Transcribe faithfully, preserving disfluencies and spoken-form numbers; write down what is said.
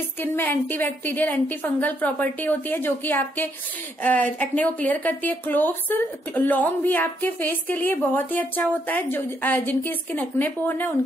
Skin में antibacterial, anti fungal property होती है जो कि आपके एक्ने को क्लियर करती है। क्लोव्स, लौंग भी आपके फेस के लिए बहुत ही अच्छा होता है, जो जिनकी skin acne prone है उन।